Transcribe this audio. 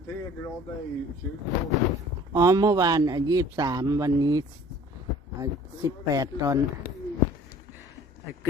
3 grader i kylskåpet. อ๋อเมื่อวาน23วันนี้18ตอน